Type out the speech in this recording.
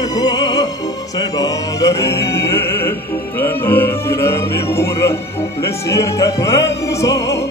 Quoi, ces banderilles, plein de fureur, il court, le cirque est plein de sang.